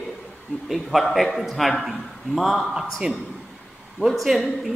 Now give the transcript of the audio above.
এই ঘরটা একটু ঝাড় দিই, মা আছেন। বলছেন তিনি।